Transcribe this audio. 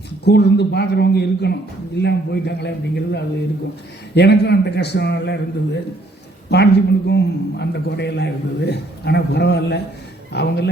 கூட இருந்து பார்க்குறவங்க இருக்கணும், இல்லாமல் போயிட்டாங்களே அப்படிங்கிறது அது இருக்கும். எனக்கும் அந்த கஷ்டமெல்லாம் இருந்தது, பார்த்திபனுக்கும் அந்த குறையெல்லாம் இருந்தது. ஆனால் பரவாயில்ல, அவங்கெல்லாம்.